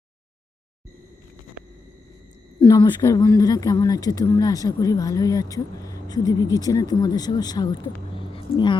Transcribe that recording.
নমস্কার বন্ধুরা, কেমন আছো তোমরা? আশা করি ভালোই আছো। সুদীপি কিচেনে তোমাদের সবার স্বাগত। আমি।